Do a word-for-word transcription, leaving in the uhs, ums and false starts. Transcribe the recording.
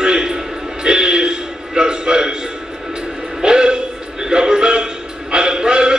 It is transparency. Both the government and the private.